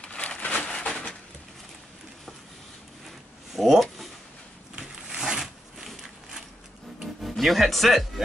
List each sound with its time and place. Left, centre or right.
0.0 s a sound: left
3.5 s speech: centre
5.1 s zipper: centre
7.2 s speech: centre